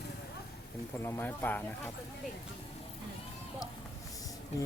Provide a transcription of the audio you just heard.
เป็นผลไม้ป่านะครับ